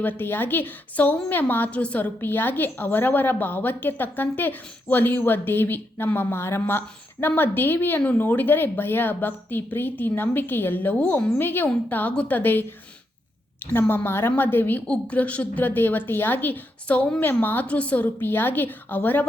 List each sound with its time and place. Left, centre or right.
0.0 s a woman's voice: left